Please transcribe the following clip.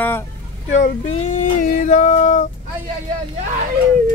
Te olvido. Ay, ay, ay, ay.